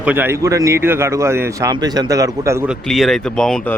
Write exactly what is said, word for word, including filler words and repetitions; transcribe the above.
కొంచెం అవి కూడా నీట్గా కడుగు, అది షాంపేసి ఎంత కడుక్కుంటే అది కూడా క్లియర్ అయితే బాగుంటుంది.